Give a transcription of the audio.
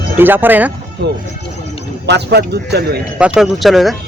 ही जाफर आहे ना? हो, 5-5 दूध चालू आहे. 5-5 दूध चालू आहे का?